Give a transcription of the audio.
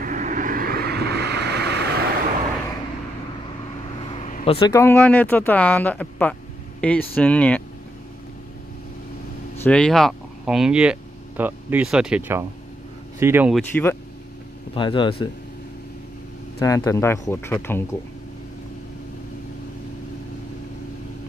我是刚刚的做的110年10月1号，红叶的绿色铁桥，11:57，我拍摄的是正在等待火车通过。